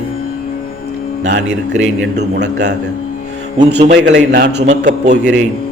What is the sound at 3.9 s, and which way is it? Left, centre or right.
Speech, right.